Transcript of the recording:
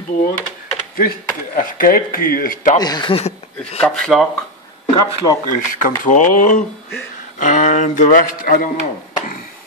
Keyboard. This escape key is tab, is caps lock. Caps lock is control, and the rest I don't know.